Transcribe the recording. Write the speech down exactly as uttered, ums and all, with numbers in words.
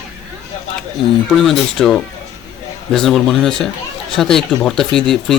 পরিমাণ যথেষ্ট রিজনেবল মনে হয়েছে। সাথে একটু ভর্তা ফ্রি ফ্রি।